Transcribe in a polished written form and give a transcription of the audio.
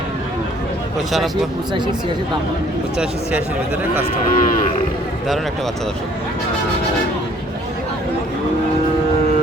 95। 85, 86 দাম। 85-86-র ভিতরে কাস্টমার। দারুণ একটা বাচ্চা দর্শক।